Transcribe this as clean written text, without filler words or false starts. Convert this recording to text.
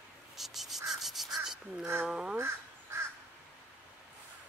No.